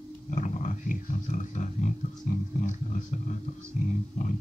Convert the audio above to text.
4 في 35 تقسيم 2 3 7 تقسيم.